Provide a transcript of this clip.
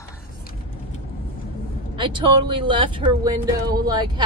I totally left her window like